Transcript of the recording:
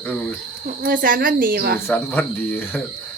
เออ มื้อสันวันดีบ่ มื้อสันวันดี